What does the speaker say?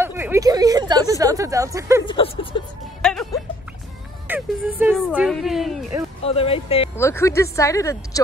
We can be in Delta, Delta, Delta, Delta, Delta. I don't. This is so stupid. Oh, they're right there. Look who decided to